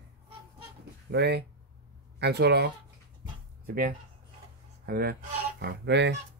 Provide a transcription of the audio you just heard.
瑞，按错喽，这边，看这边，好，瑞。